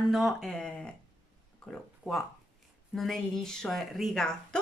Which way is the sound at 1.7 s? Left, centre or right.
Centre.